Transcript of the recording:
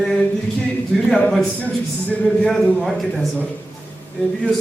Bir iki duyuru yapmak istiyorum çünkü sizleri böyle bir arada bulmak hakikaten zor. Biliyorsunuz.